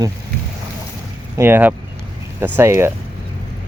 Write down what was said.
นี่นะครับก็ใส่ก็